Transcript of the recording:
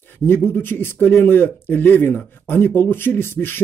Не будучи из колена Левина, они получили